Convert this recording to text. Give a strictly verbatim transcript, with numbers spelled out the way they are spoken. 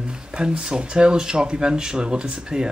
Pencil. Tailor's chalk eventually will disappear.